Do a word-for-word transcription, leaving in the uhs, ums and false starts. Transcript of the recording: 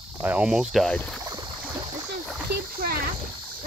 I almost died. This is keep track.